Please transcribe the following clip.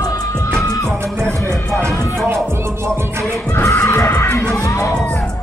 You trying to nest man, probably you fall, but I'm talking to the PCF, you know she awesome.